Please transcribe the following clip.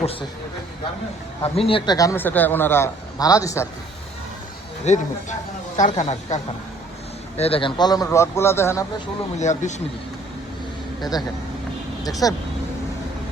করছে। আর মিনি একটা গার্মেন্টস এটা ওনারা ভাড়া দিছে আর কি, রেডিমেড কারখানা। এই দেখেন কলমের রডগুলা দেখেন আপনি, 16 মিলি আর 20 মিলি। এই দেখেন, দেখছেন?